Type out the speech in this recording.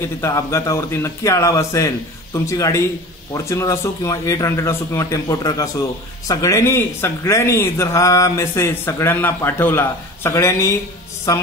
तिथं अपघातावरती नक्की आळा बसेल. तुमची गाडी फॉर्च्युनर असो किंवा 800 असो किंवा टेम्पो ट्रक असो, सगळ्यांनी जर हा मेसेज सगळ्यांना पाठवला, सगळ्यांनी.